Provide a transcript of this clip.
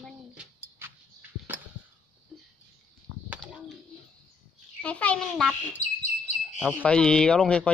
ให้ไฟมันดับ เอาไฟอีก เอาลงค่อยๆ